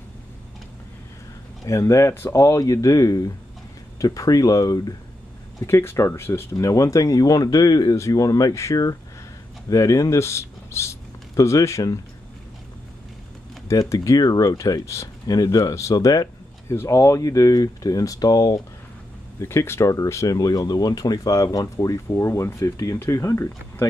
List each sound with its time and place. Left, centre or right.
1.6 s speech: left
5.6 s speech: left
6.6 s speech: left
13.7 s speech: left
15.2 s speech: left
16.6 s speech: left
19.4 s speech: left